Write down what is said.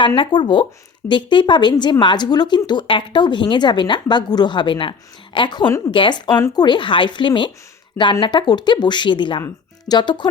রান্না করব, দেখতেই পাবেন যে মাছগুলো কিন্তু একটাও ভেঙে যাবে না বা গুঁড়ো হবে না। এখন গ্যাস অন করে হাই ফ্লেমে রান্নাটা করতে বসিয়ে দিলাম। যতক্ষণ